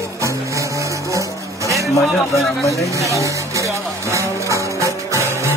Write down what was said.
མ་ཉག་དང་མ་ཉག་གཉིས།